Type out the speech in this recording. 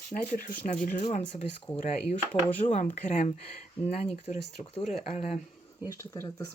Najpierw już nawilżyłam sobie skórę i już położyłam krem na niektóre struktury, ale jeszcze teraz.